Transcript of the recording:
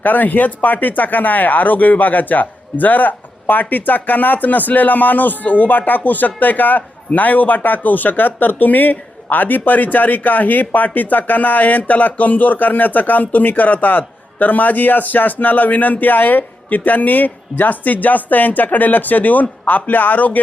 कारण हेच पाठीचा कणा आहे आरोग्य विभागाच्या. जर पाठीचा कणाच नसलेला माणूस उभा टाकू शकतोय का? नाही उभा टाकू शकत. तर तुम्ही आधी परिचारिका ही पाठीचा कणा आहे आणि त्याला कमजोर करण्याचं काम तुम्ही करत आहात. तर माझी या शासनाला विनंती आहे की त्यांनी जास्तीत जास्त यांच्याकडे लक्ष देऊन आपल्या आरोग्य.